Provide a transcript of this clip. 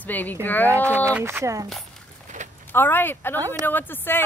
Baby girl. Congratulations. All right, I don't even know what to say.